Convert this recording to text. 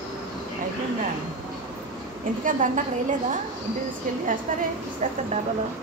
అయిపోయిందా? ఎందుకని దండ అక్కడ వేయలేదా? ఇంటికి తీసుకెళ్ళి వేస్తారే, ఇస్తారు డాబాలో.